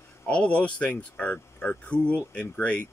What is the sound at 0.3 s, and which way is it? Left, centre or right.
Speech, centre.